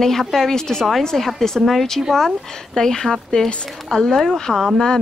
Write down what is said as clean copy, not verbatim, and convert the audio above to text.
They have various designs. They have this emoji one, they have this Aloha mermaid.